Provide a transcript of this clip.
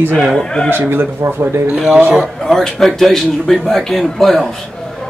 And what we should be looking for Floydada? Yeah, our expectations to be back in the playoffs.